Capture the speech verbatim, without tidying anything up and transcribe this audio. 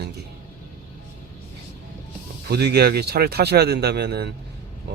게. 부득이하게 차를 타셔야 된다면은.